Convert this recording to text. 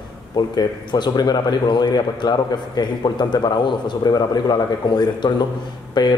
Porque fue su primera película. Uno diría, pues claro que es importante para uno, fue su primera película, la que como director no, pero.